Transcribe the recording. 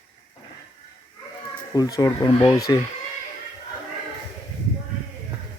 ફૂલ છોડ પણ બહુ છે.